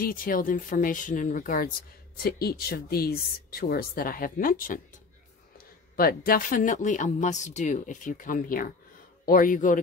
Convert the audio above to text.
Detailed information in regards to each of these tours that I have mentioned. But definitely a must-do if you come here or you go to